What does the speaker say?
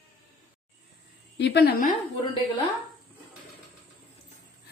இப்ப நம்ம உருண்டைகளா.